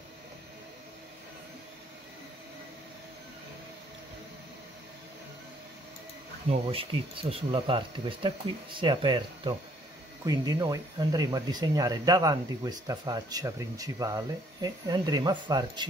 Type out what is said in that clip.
Nuovo schizzo sulla parte questa qui, si è aperto, quindi noi andremo a disegnare davanti questa faccia principale e andremo a farci